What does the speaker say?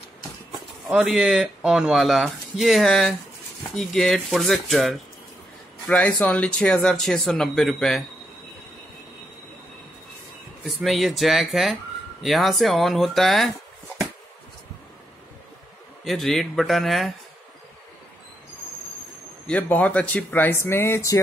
और ये ऑन वाला। ये है ई gate projector, price only 6,690 रुपये। इसमें ये जैक है, यहाँ से ऑन होता है। ये रेड बटन है। ये बहुत अच्छी प्राइस में 6।